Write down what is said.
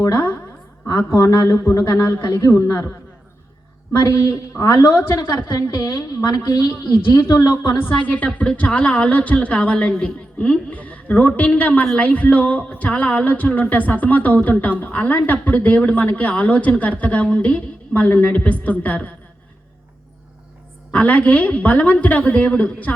కూడా ఆ కోణాలు గుణగణాలు కలిగి ఉన్నారు. మరి ఆలోచనకర్త అంటే మనకి ఈ జీవితంలో కొనసాగేటప్పుడు చాలా ఆలోచనలు కావాలండి. రొటీన్గా మన లైఫ్లో చాలా ఆలోచనలు ఉంటాయి, సతమతం అవుతుంటాము. అలాంటప్పుడు దేవుడు మనకి ఆలోచనకర్తగా ఉండి మనల్ని నడిపిస్తుంటారు. అలాగే బలవంతుడకు దేవుడు.